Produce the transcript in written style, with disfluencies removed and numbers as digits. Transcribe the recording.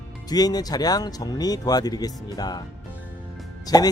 뒤에 있는 차량 정리 도와드리겠습니다.